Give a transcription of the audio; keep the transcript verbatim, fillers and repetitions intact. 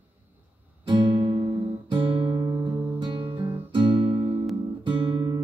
(no speech)